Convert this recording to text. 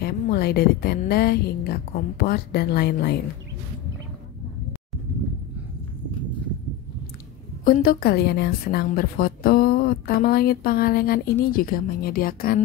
Mulai dari tenda hingga kompor dan lain-lain. Untuk kalian yang senang berfoto, Taman Langit Pangalengan ini juga menyediakan